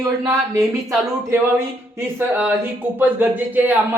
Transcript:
योजना नेहमी चालू ठेवावी, ही खूपच गरजेची आहे आम्हाला.